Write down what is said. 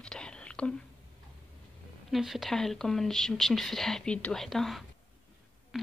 نفتحها لكم، ما نجمتش نفتحه بيد وحده.